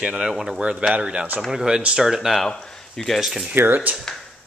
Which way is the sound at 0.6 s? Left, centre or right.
Right.